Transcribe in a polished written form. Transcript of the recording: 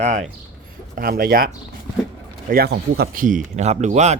ได้ ตามระยะของผู้ขับขี่นะครับ หรือว่า